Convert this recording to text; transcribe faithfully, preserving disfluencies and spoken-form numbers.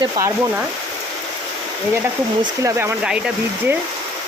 পারবো না, ভেজাটা খুব মুশকিল হবে, আমার গাড়িটা ভিজছে।